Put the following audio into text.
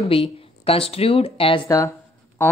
Be construed as the.